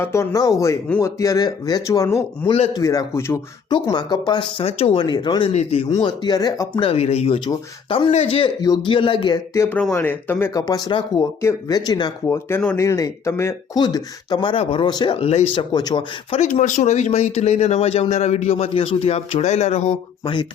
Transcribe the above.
તો ન હોય, હું અત્યારે વેચવાનું મુલતવી રાખું છું. ટૂંકમાં કપાસ સાચવવાની રણનીતિ હું અત્યારે અપનાવી રહ્યો છું. તમને જે યોગ્ય લાગે તે પ્રમાણે તમે કપાસ રાખવો કે વેચી નાખવો તેનો નિર્ણય તમે ખુદ તમારા ભરોસે લઈ શકો છો. ફરી જ મળશું નવી જ માહિતી લઈને નવા જ આવનારા વિડીયોમાં. ત્યાં સુધી આપ જોડાયેલા રહો. માહિતી.